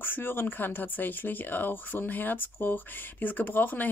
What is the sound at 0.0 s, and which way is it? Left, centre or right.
Speech, left.